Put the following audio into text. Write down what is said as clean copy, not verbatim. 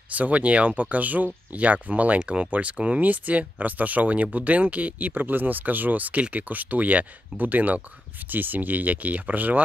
Сьогодні я вам покажу, як в маленькому польському місті розташовані будинки, і приблизно скажу, скільки коштує будинок в тій сім'ї, в якій я проживаю.